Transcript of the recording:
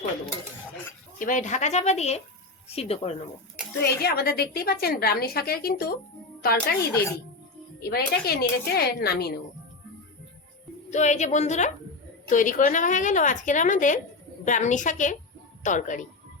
করে দেবো। এবারে ঢাকা চাপা দিয়ে সিদ্ধ করে নেবো। তো এই যে আমাদের দেখতেই পাচ্ছেন ব্রাহ্মী শাকের কিন্তু তরকারি রেডি। এবার এটাকে নেড়ে চেড়ে নামিয়ে নেবো। তো এই যে বন্ধুরা, তৈরি করে নেওয়া হয়ে গেল আজকের আমাদের ব্রাহ্মী শাকের তরকারি।